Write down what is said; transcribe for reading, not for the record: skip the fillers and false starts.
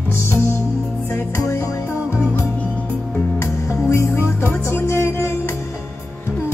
心在飞佗位？为何多情的你？